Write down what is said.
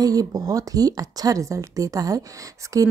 ये बहुत ही अच्छा रिजल्ट देता है स्किन।